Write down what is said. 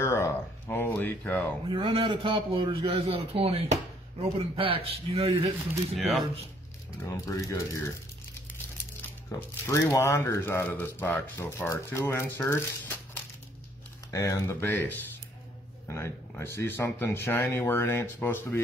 Holy cow. When you run out of Toploaders, guys, out of 20, and opening packs, you know you're hitting some decent cards. We're doing pretty good here. So 3 Wanders out of this box so far. 2 inserts and the base. And I see something shiny where it ain't supposed to be.